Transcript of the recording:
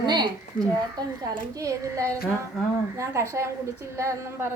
ചേട്ടൻ ചലഞ്ച് ചെയ്തില്ലായിരുന്നു, ഞാൻ കഷായം കുടിച്ചില്ല എന്നും.